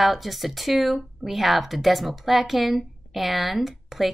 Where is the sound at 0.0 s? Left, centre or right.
Centre.